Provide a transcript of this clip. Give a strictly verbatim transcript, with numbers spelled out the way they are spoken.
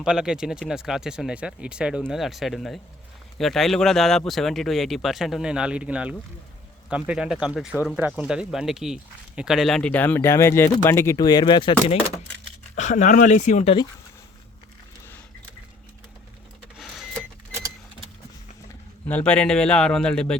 పంపలకే చిన్న చిన్న స్క్రాచెస్ ఉన్నాయి సార్. ఇటు సైడ్ ఉన్నది, అటు సైడ్ ఉన్నది. ఇక టైర్లు కూడా దాదాపు seventy to eighty percent ఉన్నాయి, నాలుగిటికి నాలుగు. కంప్లీట్ అంటే complete showroom track ఉంటుంది. బండికి ఇక్కడ ఎలాంటి డ్యామే డ్యామేజ్ లేదు. బండికి two air bags వచ్చినాయి. నార్మల్ ఏసీ ఉంటుంది. నలభై రెండు వేల ఆరు వందల డెబ్బై.